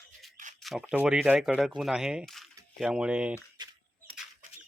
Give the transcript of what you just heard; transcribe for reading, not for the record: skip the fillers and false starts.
October heat आहे, कडक ऊन आहे, त्यामुळे.